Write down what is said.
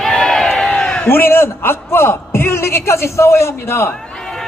우리는 악과 피 흘리기까지 싸워야 합니다.